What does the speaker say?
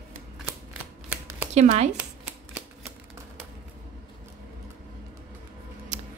Que mais?